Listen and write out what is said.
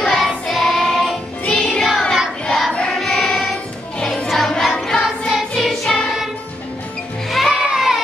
USA? Do you know about the government? Can you tell me about the Constitution? Hey!